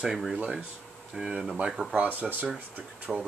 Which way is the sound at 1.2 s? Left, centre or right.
Centre.